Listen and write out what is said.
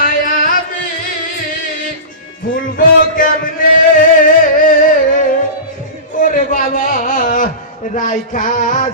আমি ভুলবো কেমনে? ওরে বাবা রাইখা।